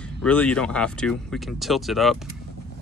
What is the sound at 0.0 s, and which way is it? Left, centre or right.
Speech, centre.